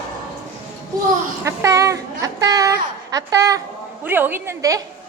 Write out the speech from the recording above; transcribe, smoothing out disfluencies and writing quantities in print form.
아빠, 아빠, 아빠, 우리 여기 있는데.